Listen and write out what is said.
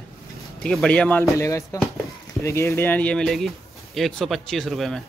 ठीक है, बढ़िया माल मिलेगा इसका। देखिए एक डिज़ाइन ये मिलेगी 125 रुपये में।